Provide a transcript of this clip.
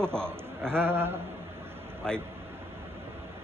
Fault. Like.